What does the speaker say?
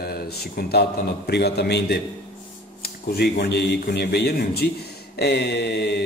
Si contattano privatamente così con gli eBay annunci e.